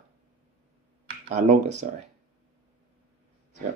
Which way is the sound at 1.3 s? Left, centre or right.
Right.